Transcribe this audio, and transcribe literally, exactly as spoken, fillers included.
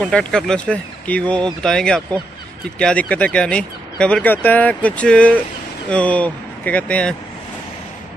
Contact कर लो इस पर कि वो बताएंगे आपको कि क्या दिक्कत है क्या नहीं। कई बार क्या होता है कुछ ओ, क्या कहते हैं।